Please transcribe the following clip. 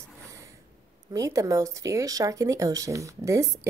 Meet the most feared shark in the ocean. This